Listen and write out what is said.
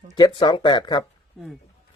728ครับ อืม